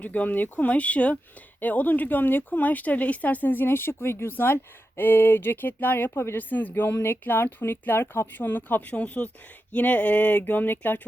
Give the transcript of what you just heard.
Gömleği kumaşı. Oduncu gömleği kumaşlarıyla isterseniz yine şık ve güzel ceketler yapabilirsiniz. Gömlekler, tunikler, kapşonlu, kapşonsuz. Yine gömlekler çok.